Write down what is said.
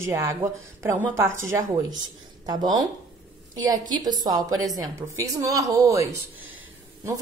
De água para uma parte de arroz, tá bom? E aqui, pessoal, por exemplo, fiz o meu arroz. No